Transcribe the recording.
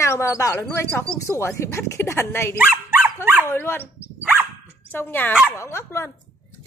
Nào mà bảo là nuôi chó không sủa thì bắt cái đàn này thì thôi rồi luôn. Trong nhà sủa ong ốc luôn.